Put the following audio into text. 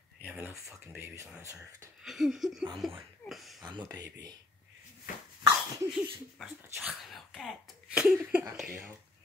You have enough fucking babies on this earth. I'm one. I'm a baby. Oh, shit, where's the chocolate milk at? Okay, yo.